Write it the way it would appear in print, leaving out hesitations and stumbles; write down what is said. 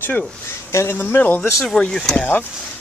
Too. And in the middle, this is where you have